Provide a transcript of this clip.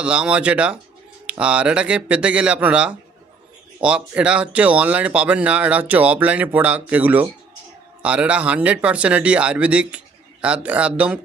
দাম আছে এটা। আর এটাকে পেতে গেলে আপনারা এটা হচ্ছে অনলাইনে পাবেন না, এটা হচ্ছে অফলাইনে প্রোডাক্ট এগুলো। আর এটা 100% এটি আয়ুর্বেদিক, একদম।